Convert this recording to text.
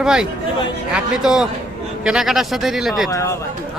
ভাই, আপনি তো কেনাকাটার সাথে রিলেটেড।